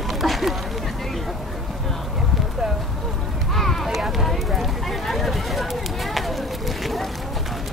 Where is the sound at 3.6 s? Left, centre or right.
Centre.